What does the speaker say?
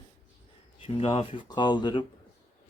Şimdi hafif kaldırıp.